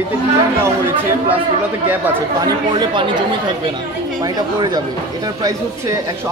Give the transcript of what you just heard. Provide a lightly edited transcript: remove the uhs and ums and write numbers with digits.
এতে ডিজাইন দেওয়া হয়েছে, প্লাস এগুলোতে গ্যাপ আছে, পানি পড়লে পানি জমে থাকবে না, পানিটা পড়ে যাবে। এটার প্রাইস হচ্ছে 100।